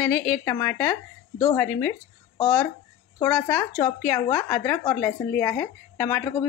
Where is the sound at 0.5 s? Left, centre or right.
Centre.